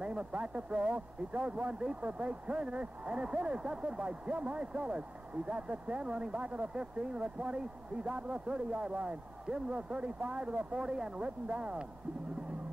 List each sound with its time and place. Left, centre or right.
0.0 s speech: right
4.3 s speech: right
6.7 s speech: right
11.2 s speech: right